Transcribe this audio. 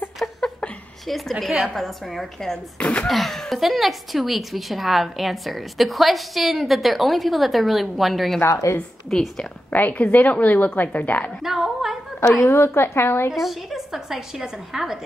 She used to beat up on us when we were kids. Within the next 2 weeks, we should have answers. The question that the only people that they're really wondering about is these two, right? Because they don't really look like their dad. No, I look like Oh, you look like kind of like him? She just looks like she doesn't have a dad.